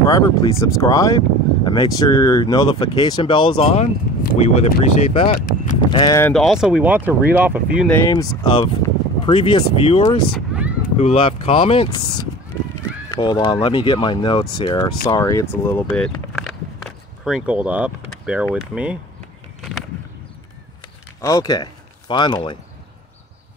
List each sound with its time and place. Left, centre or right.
0.0 s speech: centre
5.3 s speech: left
5.9 s speech: centre
6.3 s speech: centre
8.1 s speech: centre
10.3 s a sound: centre
11.0 s speech: left
13.1 s speech: centre
21.2 s speech: centre